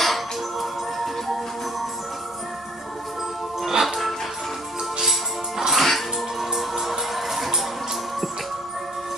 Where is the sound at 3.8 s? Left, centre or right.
Centre.